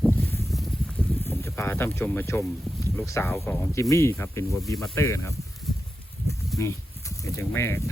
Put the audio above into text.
ผมจะพาท่านผู้ชมมาชมลูกสาวของจิมมี่ครับเป็นวัวบีมาเตอร์นะครับ นี่เป็นจังแม่